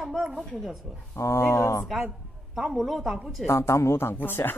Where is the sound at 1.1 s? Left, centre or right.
Left.